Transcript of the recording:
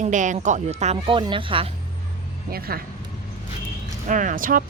แดงๆเกาะอยู่ตามก้นนะคะ เนี่ยค่ะ ชอบ